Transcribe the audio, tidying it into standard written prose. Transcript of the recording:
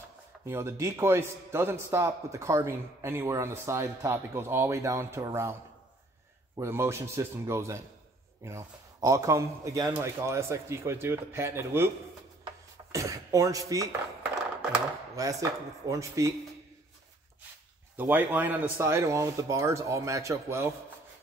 You know, the decoy doesn't stop with the carving anywhere on the side, the top. It goes all the way down to around where the motion system goes in. You know, all come, again, like all SX decoys do, with the patented loop. Orange feet, you know, elastic with orange feet. The white line on the side along with the bars all match up well.